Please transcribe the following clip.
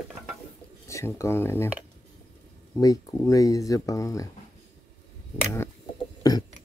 Sang con này anh em, Mikuni Japan nè. Đó.